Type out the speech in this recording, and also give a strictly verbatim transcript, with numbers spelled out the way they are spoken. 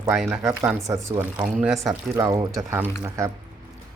ไปนะครับ ตามสัดส่วนของเนื้อสัตว์ที่เราจะทำนะครับ